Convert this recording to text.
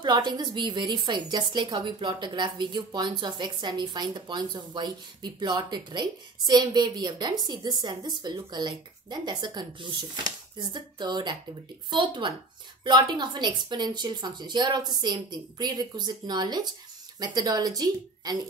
Plotting this, we verify, just like how we plot a graph, we give points of x and we find the points of y, we plot it, right? Same way we have done. See, this and this will look alike. Then that's a conclusion. This is the third activity. Fourth one, plotting of an exponential function. Here also same thing, prerequisite knowledge, methodology and